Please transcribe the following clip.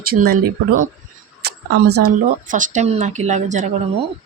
వచ్చిందండి ఇప్పుడు అమెజాన్లో ఫస్ట్ టైం నాకు ఇలాగ జరగడము.